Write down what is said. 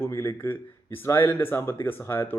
ഭൂമിയിലേക്ക് ഇസ്രായേലിന്റെ സാമ്പത്തിക സഹായത്തോടെ.